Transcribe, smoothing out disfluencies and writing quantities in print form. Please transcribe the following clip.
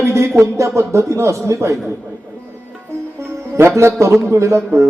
विधी कोणत्या पद्धतीनं असली पाहिजे हे आपल्या तरुण पिढीला कळलं.